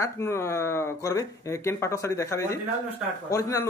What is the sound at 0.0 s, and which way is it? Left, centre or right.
Speech, centre.